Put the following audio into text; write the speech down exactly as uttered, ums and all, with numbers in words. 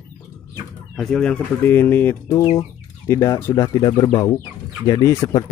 Hasil yang seperti ini itu tidak sudah tidak berbau. Jadi seperti